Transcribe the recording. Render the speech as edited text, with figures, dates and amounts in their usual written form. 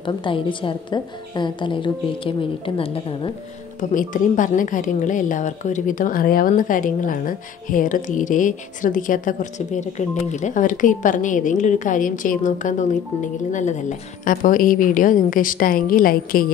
അപ്പം തൈര് ചേർത്ത് തലയിൽ ഉപയോഗിക്കാൻ വേണ്ടിയിട്ട് നല്ലതാണ്. അപ്പം ഇത്രയും പറഞ്ഞ കാര്യങ്ങൾ എല്ലാവർക്കും ഒരുവിധം അറിയാവുന്ന കാര്യങ്ങളാണ്. ഹെയർ തീരെ ശ്രദ്ധിക്കാത്ത കുറച്ച് പേരൊക്കെ ഉണ്ടെങ്കിൽ അവർക്ക് ഈ പറഞ്ഞ ഏതെങ്കിലും ഒരു കാര്യം ചെയ്ത് നോക്കാൻ തോന്നിയിട്ടുണ്ടെങ്കിൽ നല്ലതല്ലേ. അപ്പോൾ ഈ വീഡിയോ നിങ്ങൾക്ക് ഇഷ്ടമായെങ്കിൽ ലൈക്ക് ചെയ്യുക.